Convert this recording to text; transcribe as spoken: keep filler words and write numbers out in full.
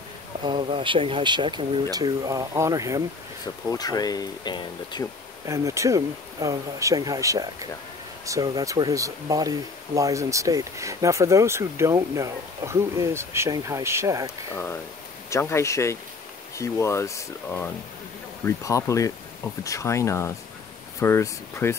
Of uh, Chiang Kai-shek, and we were Yeah. to uh, honor him. It's a portrait and the tomb. And the tomb of uh, Chiang Kai-shek. Yeah. So that's where his body lies in state. Now, for those who don't know, who is Chiang Kai-shek? Uh, Chiang Kai-shek, he was um, Republic of China's first president.